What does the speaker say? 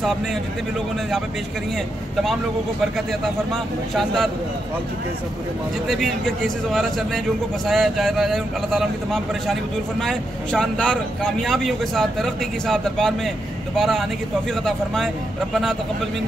साहब ने जितने भी लोगों ने यहाँ पे पेश करी हैं, तमाम लोगों को बरकत अता फरमा। शानदार जितने भी इनके केसेस वगैरह चल रहे हैं, जो उनको फंसाया जा रहा है, अल्लाह ताला उनकी तमाम परेशानी को दूर फरमाए। शानदार कामयाबियों के साथ, तरक्की के साथ दरबार में दोबारा आने की तौफीक अता फरमाए। रब्बना तक़ब्बल मिन्ना।